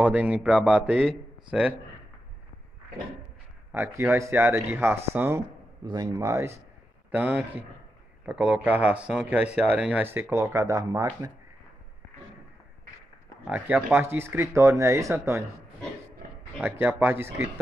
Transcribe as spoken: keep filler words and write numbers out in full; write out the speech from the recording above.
Ordem para bater, certo? Aqui vai ser a área de ração dos animais, tanque para colocar ração. Aqui vai ser a área onde vai ser colocada as máquinas. Aqui é a parte de escritório, não é isso, Antônio? Aqui é a parte de escritório.